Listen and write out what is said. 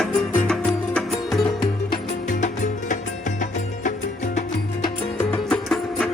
(no speech)